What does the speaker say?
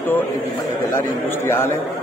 E dell'area industriale.